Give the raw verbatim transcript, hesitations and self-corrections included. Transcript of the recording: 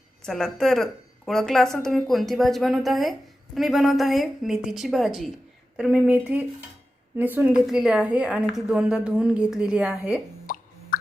चला तर ओळखलं असेल तुम्ही कोणती भाजी बनवत आहे, तर मी बनवत आहे मेथीची भाजी. तर मी मेथी निसून घेतलेली आहे आणि ती दोनदा धुवून घेतलेली आहे.